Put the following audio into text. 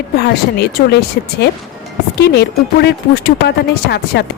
ভার্সানে চলে এসেছে। স্কিনের উপরের পুষ্টি উপাদানের সাথে সাথে।